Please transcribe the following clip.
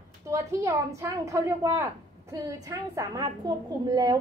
ตัวที่ยอมช่างเขาเรียกว่าคือช่างสามารถควบคุมแล้ว